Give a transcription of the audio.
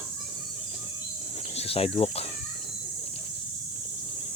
Sa sidewalk.